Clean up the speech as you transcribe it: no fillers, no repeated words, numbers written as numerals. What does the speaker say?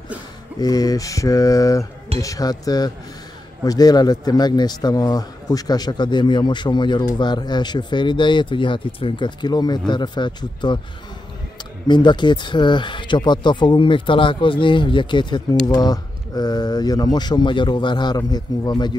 És hát most délelőtt én megnéztem a Puskás Akadémia Mosonmagyaróvár első félidejét, ugye hát itt vagyunk 5 kilométerre Felcsúttól. Mind a két csapattal fogunk még találkozni, ugye 2 hét múlva jön a Mosonmagyaróvár, 3 hét múlva megyünk.